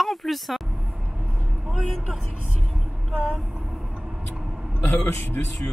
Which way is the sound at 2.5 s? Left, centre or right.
Centre.